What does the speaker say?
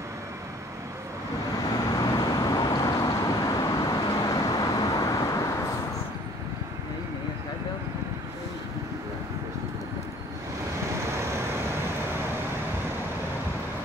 Nee, nee, als jij belt, dan ga ik het meteen niet.